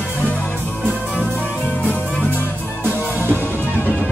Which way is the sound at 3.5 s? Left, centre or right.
Right.